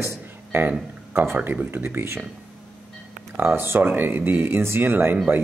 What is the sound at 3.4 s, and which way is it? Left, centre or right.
Speech, right.